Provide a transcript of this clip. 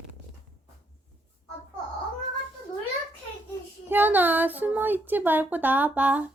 아빠, 엄마가 또 놀랍게 태연아, 숨어 있지 말고 나와봐.